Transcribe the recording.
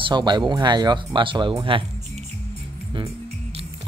6742 đó, 36742. Ừ.